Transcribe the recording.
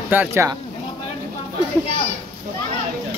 Tarcha.